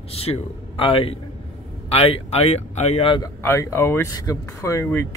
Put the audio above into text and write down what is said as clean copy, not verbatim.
So I always play with.